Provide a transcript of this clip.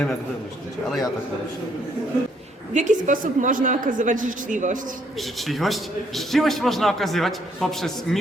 Jak wy myślicie, ale ja tak myślę. W jaki sposób można okazywać życzliwość? Życzliwość? Życzliwość można okazywać poprzez